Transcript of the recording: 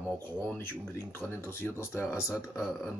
Macron nicht unbedingt daran interessiert, dass der Assad an